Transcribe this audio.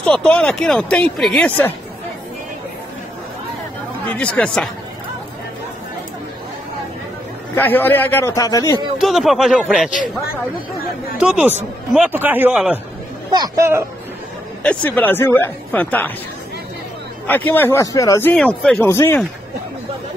Totora aqui não tem preguiça de descansar. Carriola e a garotada ali, tudo para fazer o frete. Tudo moto carriola. Esse Brasil é fantástico. Aqui mais umas perozinhas, um feijãozinho.